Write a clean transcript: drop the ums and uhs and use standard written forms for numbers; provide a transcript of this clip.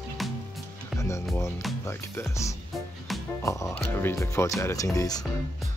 And then one like this. Oh, I really look forward to editing these.